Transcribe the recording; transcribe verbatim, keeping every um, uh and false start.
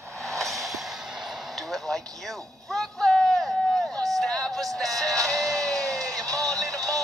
Do it like you. Brooklyn! Stop us now. Say, hey, I'm all in, I'm all.